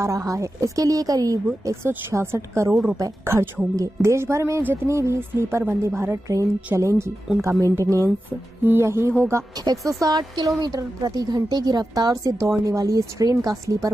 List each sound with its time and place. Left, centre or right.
0.0 s a woman's voice: right
7.3 s speech: centre
7.7 s speech: right
8.3 s speech: right
8.8 s a woman's voice: right
9.7 s a woman's voice: right